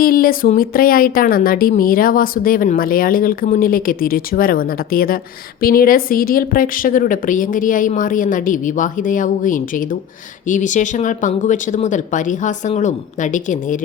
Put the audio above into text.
സുമിത്രയായിട്ടാണ് നടി മീര വാസുദേവൻ മലയാളികൾക്ക് മുന്നിലേക്ക് തിരിച്ചുവരവ് നടത്തിയത്. പിന്നീട് സീരിയൽ പ്രേക്ഷകരുടെ പ്രിയങ്കരിയായി മാറിയ നടി വിവാഹിതയാവുകയും ചെയ്തു. ഈ വിശേഷങ്ങൾ പങ്കുവച്ചതു മുതൽ പരിഹാസങ്ങളും നടിക്ക്.